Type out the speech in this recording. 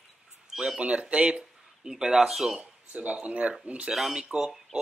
Voy a poner tape, un pedazo se va a poner un cerámico.